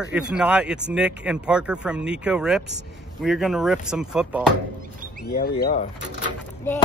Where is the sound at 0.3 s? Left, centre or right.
Centre.